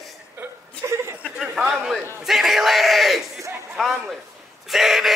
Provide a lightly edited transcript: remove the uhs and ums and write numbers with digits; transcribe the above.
Timeless. Team Elise! Timeless. Team.